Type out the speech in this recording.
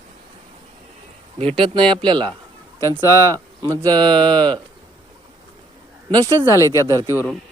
भेटत नाही आपल्याला. त्यांचा म्हणजे नष्टच झाले त्या धर्तीवरून.